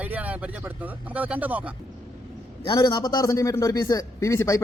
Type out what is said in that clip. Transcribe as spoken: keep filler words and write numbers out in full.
Idea ആണ് ഞാൻ പരിചയപ്പെടുത്തുന്നത്. നമുക്കത് കണ്ടു നോക്കാം. ഞാനൊരു നാൽപ്പത്താറ് സെന്റിമീറ്ററിന്റെ ഒരു piece P V C pipe.